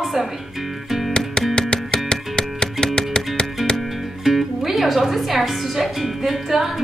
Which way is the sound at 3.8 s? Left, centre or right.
Centre.